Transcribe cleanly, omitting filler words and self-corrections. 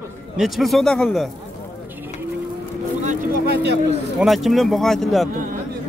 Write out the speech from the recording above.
Necha pul savdo qildi? 12 baho aytyapmiz. 12 million baho aytilyapti.